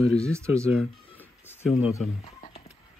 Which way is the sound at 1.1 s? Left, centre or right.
Centre.